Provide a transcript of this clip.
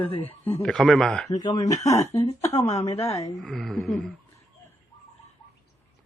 สิ แต่เขาไม่มา มันก็ไม่มา เอามาไม่ได้ อืม